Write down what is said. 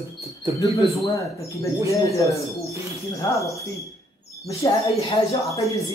le besoin، التركيبة ديالك وفين غالط، فين ماشي على اي حاجة عطيني.